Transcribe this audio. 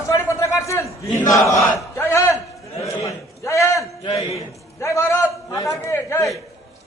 નસવાડી પત્રકાર સંઘ જિંદાબાદ. જય હિન્દ, જય હિન્દ, જય હિન્દ, જય ભારત માતા કી જય.